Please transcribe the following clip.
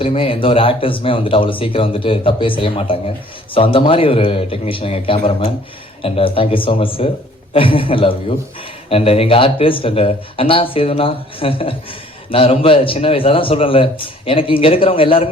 எந்த ஒரு ஆக்டர்ஸுமே வந்துட்டு அவ்வளோ சீக்கிரம் வந்துட்டு தப்பே செய்ய மாட்டாங்க. ஸோ அந்த மாதிரி ஒரு டெக்னீஷியன் எங்கள் cameraman. And thank you so much sir, love you. And எங்கள் ஆர்டிஸ்ட் அண்ட் அண்ணா சேதுனா, நான் ரொம்ப சின்ன வயசாக தான் சொல்கிறேன்ல, எனக்கு இங்கே இருக்கிறவங்க எல்லாருமே.